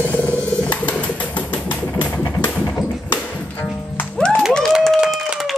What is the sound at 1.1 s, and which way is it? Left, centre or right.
Typewriter, left.